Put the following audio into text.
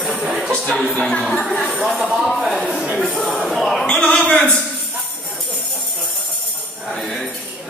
Just do your thing. Run the offense! Run the offense! Hey, hey.